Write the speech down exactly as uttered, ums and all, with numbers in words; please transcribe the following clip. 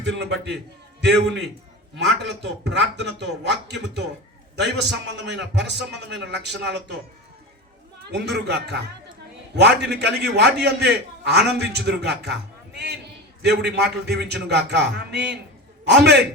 బట్టి దేవుని మాటలతో, ప్రార్థనతో, వాక్యముతో, దైవ సంబంధమైన పర సంబంధమైన లక్షణాలతో ఉందురుగాక. వాటిని కలిగి వాటి అందే ఆనందించుదురుగాక. దేవుడి మాటలు దీవించును గాక. ఆమేన్. ఆమేన్.